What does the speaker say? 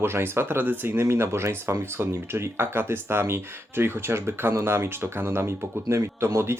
Nabożeństwa tradycyjnymi nabożeństwami wschodnimi, czyli akatystami, czyli chociażby kanonami, czy to kanonami pokutnymi, to modlitwą.